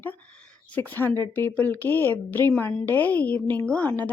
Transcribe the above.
600 పీపుల్కి every Monday evening అన్నదానం.